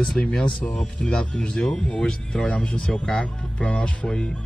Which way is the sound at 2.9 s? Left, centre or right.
Centre.